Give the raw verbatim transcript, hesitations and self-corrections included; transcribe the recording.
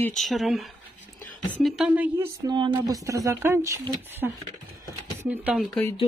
Вечером. Сметана есть, но она быстро заканчивается. Сметанка идет.